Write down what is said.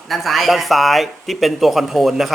ด้านซ้าย ด้านซ้ายที่เป็นตัว control นะครั